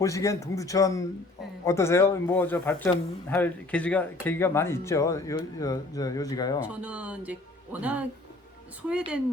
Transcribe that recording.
보시기엔 동두천 네. 어떠세요? 뭐 저 발전할 계기가 많이 있죠. 요지가요. 저는 이제 워낙 소외된.